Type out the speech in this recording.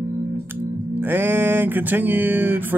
And continued for